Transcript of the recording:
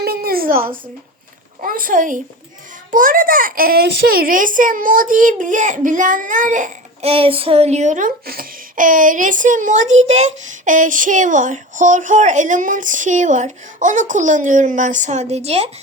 Lazım. Onu söyleyeyim. Bu arada şey RS Modi'yi bilenler söylüyorum. RS Modi'de şey var. Horror Element şeyi var. Onu kullanıyorum ben sadece.